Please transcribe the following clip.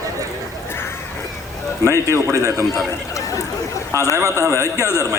નહીં ટેવ પડી જાય તમ તારે. આજ આવ્યા હતા હવે 11,000માં.